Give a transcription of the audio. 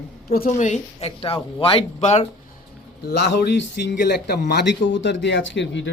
প্রথমেই একটা হোয়াইট বার লাহোরি সিঙ্গেল একটা মাদি কবুতর দিয়ে আজকের ভিডিও।